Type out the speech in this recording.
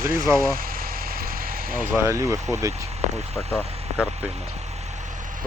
Зрізало. Ну, взагалі виходить ось така картина.